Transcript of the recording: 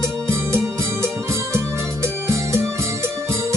(no speech)